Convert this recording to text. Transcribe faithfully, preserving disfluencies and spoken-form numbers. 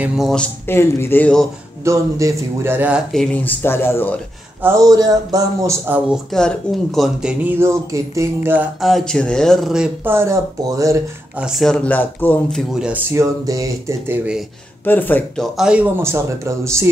Tenemos el video donde figurará el instalador. Ahora vamos a buscar un contenido que tenga H D R para poder hacer la configuración de este T V. Perfecto, ahí vamos a reproducir.